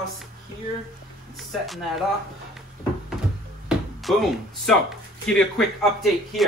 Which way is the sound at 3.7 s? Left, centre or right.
Centre.